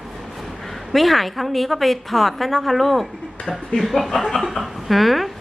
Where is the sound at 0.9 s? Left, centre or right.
Centre.